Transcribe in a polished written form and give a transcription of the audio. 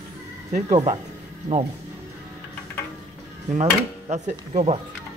See, go back. Normal. See, Madeline? That's it. Go back.